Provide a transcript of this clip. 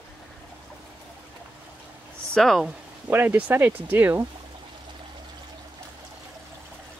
So what I decided to do